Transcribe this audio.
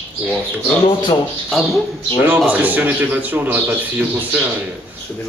On entend. Ah bon? Ouais, non, parce que si on était macho, on n'aurait pas de filles au concert. Et...